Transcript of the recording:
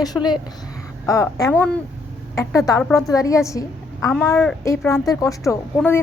আসলে এমন একটা দ্বার প্রান্তে দাঁড়িয়ে আছি, আমার এই প্রান্তের কষ্ট কোনোদিন।